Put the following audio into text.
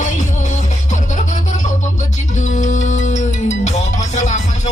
అయ్యో, కొర కొర కొర కొర కోపం వచ్చింది. కోపం వచ్చినా తాపం వచ్చినా.